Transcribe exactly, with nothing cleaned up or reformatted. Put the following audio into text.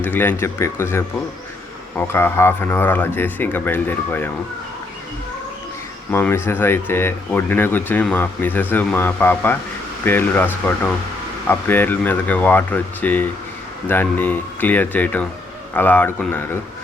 ఎందుకులే అని చెప్పి ఎక్కువసేపు ఒక half an hour అలా చేసి ఇంకా బయలుదేరిపోయాము. మా మిస్సెస్ అయితే ఒడ్డునే కూర్చుని మా మిస్సెస్ మా పాప పేర్లు రాసుకోవటం, ఆ పేర్ల మీదకి వాటర్ వచ్చి దాన్ని క్లియర్ చేయటం అలా ఆడుకున్నారు.